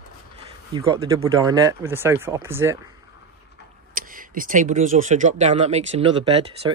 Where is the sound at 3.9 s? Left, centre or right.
Right.